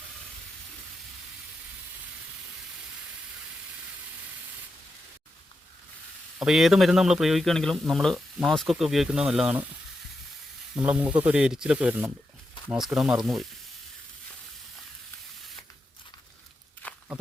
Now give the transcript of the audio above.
അപ്പോൾ ഏത് മരുന്ന് നമ്മൾ പ്രയോഗിക്കുകയാണെങ്കിലും നമ്മൾ മാസ്കൊക്കെ ഉപയോഗിക്കുന്നത് നല്ലതാണ്. നമ്മളെ മൂക്കൊക്കെ ഒരു എരിച്ചിലൊക്കെ വരുന്നുണ്ട്, മാസ്ക് ഇടാൻ മറന്നുപോയി. അപ്പോൾ.